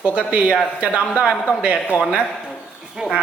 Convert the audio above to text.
ปกติอ่ะจะดำได้มันต้องแดดก่อนนะ